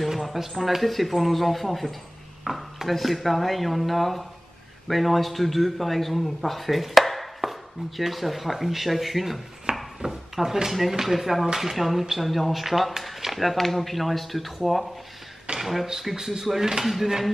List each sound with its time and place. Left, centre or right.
0.0 s a sound: centre
0.6 s speech: centre
2.4 s dishes: centre
2.9 s a man's voice: centre
9.7 s a sound: right
10.0 s speech: centre
11.4 s speech: centre
11.7 s speech: centre
15.9 s speech: centre